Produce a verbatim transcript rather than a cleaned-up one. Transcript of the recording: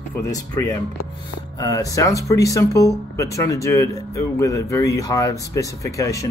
for this preamp. Uh, sounds pretty simple, but trying to do it with a very high specification.